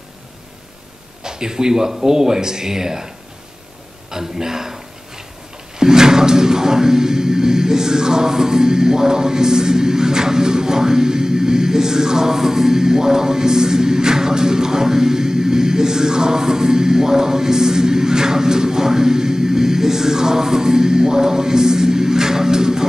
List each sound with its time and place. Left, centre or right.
1.2 s music: right
4.1 s a sound: centre
5.8 s music: right